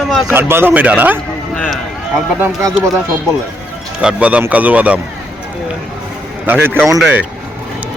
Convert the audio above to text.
কাঠবাদাম এটা না? কাঠবাদাম, কাজু বাদাম সব বলে। কাঠবাদাম, কাজু বাদাম। নাহিদ, কেমন রে?